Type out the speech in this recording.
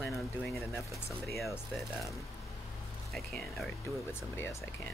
Plan on doing it enough with somebody else that I can, or do it with somebody else I can.